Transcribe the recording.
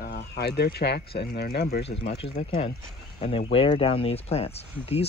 Hide their tracks and their numbers as much as they can, and they wear down these plants. These